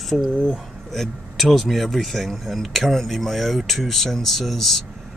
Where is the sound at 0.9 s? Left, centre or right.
Centre.